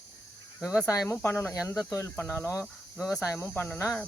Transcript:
விவசாயமும் பண்ணணும். எந்த தொழில் பண்ணாலும் விவசாயமும் பண்ணனா.